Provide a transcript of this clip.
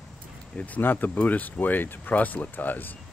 It's not the Buddhist way to proselytize.